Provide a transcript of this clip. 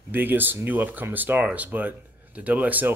Biggest new upcoming stars. But the XXL